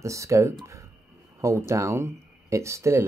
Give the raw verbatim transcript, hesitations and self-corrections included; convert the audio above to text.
The scope, hold down, it's still